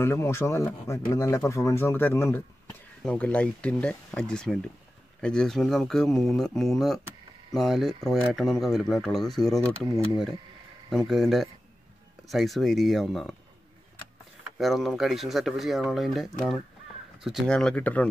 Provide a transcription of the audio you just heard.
മോശമൊന്നുമല്ല, manual നല്ല performance നമുക്ക് തരുന്നുണ്ട്. നമുക്ക് ലൈറ്റിന്റെ അഡ്ജസ്റ്റ്മെൻറ്റ് നമുക്ക് 3 4 റോ ആയിട്ടാണ് നമുക്ക് അവൈലബിൾ ആയിട്ടുള്ളത്. 0 തൊട്ട് 3 വരെ നമുക്ക് ഇതിന്റെ സൈസ് വേരി ചെയ്യാവുന്നതാണ്. വേറെ ഒന്നും നമുക്ക് അഡീഷണൽ സെറ്റപ്പ് ചെയ്യാനുള്ളതിന്റെ ഇതാണ് സ്വിച്ചിങ് കാര്യങ്ങളൊക്കെ ഇട്ടിട്ടുണ്ട്.